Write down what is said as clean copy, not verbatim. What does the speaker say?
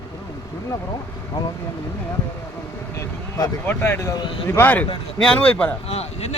சொல்ல அப்புறம் அவங்க வந்து என்ன யார் யார் யார். போட்டோ எடுக்க. நீ பாரு, நீ அனுபவிப்பாரு. என்ன?